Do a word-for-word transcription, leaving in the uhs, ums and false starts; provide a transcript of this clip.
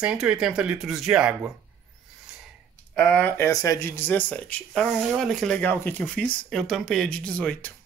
cento e oitenta litros de água. Ah, essa é a de dezessete. Ah, olha que legal o que que eu fiz. Eu tampei a de dezoito.